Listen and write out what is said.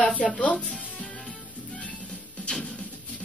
La porte.